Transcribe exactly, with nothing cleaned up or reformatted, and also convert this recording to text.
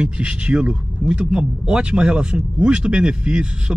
Muito estilo, muito, uma ótima relação custo-benefício.